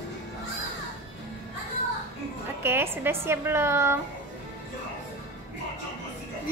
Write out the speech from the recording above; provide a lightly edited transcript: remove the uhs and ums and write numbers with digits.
Oke, sudah siap belum?